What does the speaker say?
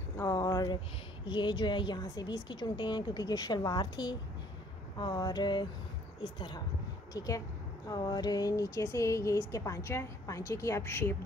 और ये जो है यहाँ से भी इसकी चुनटे हैं क्योंकि ये शलवार थी और इस तरह, ठीक है। और नीचे से ये इसके पांचा है, पांचे की आप शेप।